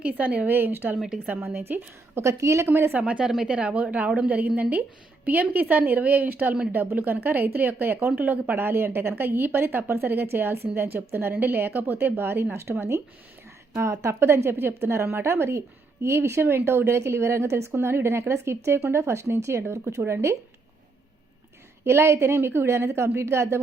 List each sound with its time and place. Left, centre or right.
0.0 s speech: right
0.4 s speech: right
0.9 s a woman's voice: centre
1.5 s speech: right
2.2 s a woman's voice: right
3.0 s a woman's voice: right
13.7 s a woman's voice: right
14.2 s speech: right
17.7 s speech: right
20.0 s speech: right
21.8 s speech: right